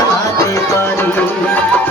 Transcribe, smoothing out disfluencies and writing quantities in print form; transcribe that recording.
পারি।